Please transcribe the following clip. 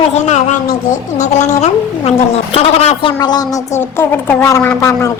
அதுதான் இன்னைக்குள்ள நிறம் மஞ்சள் நிறம். கடகராசி அம்மல இன்னைக்கு விட்டு கொடுத்து போற மனப்பான்மை.